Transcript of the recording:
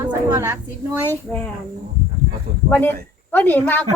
เฉพาะหลัก10หน่วย แม่น ขอโทษ วันนี้ก็หนีมา